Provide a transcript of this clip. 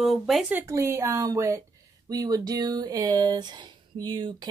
So basically, what we would do is you